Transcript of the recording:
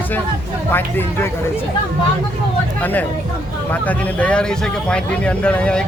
છે, 5 દી એન્જોય કરે છે અને માતાજીની દયા રહી છે કે 5 દીની અંદર અહીંયા એક.